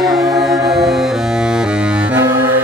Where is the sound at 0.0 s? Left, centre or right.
Centre.